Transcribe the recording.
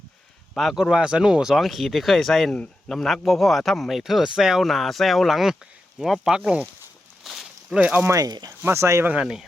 ปรากฏว่าสนู2 ขีดที่เคยใส่น้ำหนักบ่พอทำให้เธอแซวหน้าแซวหลัง หัวปักลง เลยเอาไม้มาใส่บางหันนี่